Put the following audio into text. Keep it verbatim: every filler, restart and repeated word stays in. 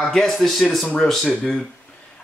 I guess this shit is some real shit, dude.